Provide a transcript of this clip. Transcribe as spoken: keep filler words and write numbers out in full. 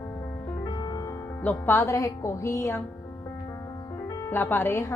Los padres escogían la pareja.